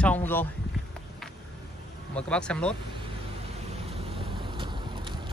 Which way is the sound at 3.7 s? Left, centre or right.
Centre.